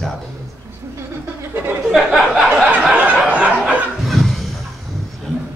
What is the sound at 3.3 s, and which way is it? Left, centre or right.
Snicker, right.